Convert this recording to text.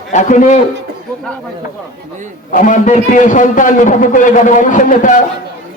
এখনই আমাদের প্রিয় সন্তান মিঠাপুকুরের গণমানুষের নেতা।